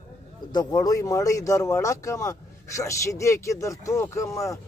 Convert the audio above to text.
د غوړوی مړۍ در وړه کمه، ښه شیدې کې در تو کمه.